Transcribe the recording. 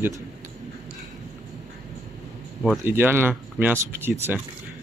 Вот, идеально к мясу птицы.